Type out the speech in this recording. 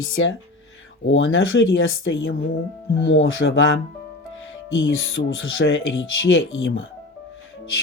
Она же реста ему: можева. Иисус же рече им: